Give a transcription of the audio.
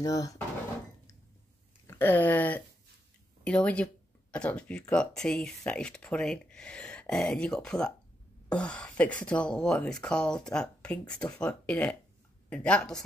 You know when you, I don't know if you've got teeth that you have to put in, you've got to put that Fixodent or whatever it's called, that pink stuff on in it, and that does.